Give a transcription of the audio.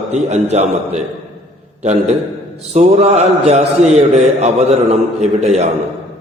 അഞ്ചാമത്തെ. 2. സൂറ അൽ ജാസിയയുടെ അവതരണം എവിടെയാണ്?